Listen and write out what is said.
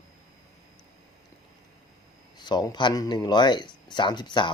2133